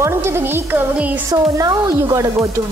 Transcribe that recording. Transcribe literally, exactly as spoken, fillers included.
According to the recovery, so now you gotta go to